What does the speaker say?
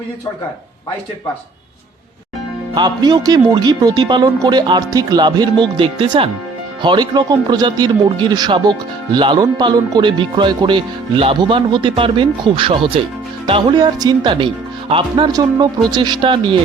অভিজিৎ সরকার, 22 TET pass. আপনিও কি মুরগি প্রতিপালন করে আর্থিক লাভের মুখ দেখতে চান? হরেক রকম প্রজাতির মুরগির শাবক লালন পালন করে বিক্রয় করে লাভবান হতে পারবেন খুব সহজেই। তাহলে আর চিন্তা নেই, আপনার জন্য প্রচেষ্টা নিয়ে।